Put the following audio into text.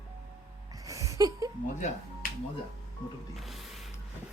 মজা মজা মোটামুটি।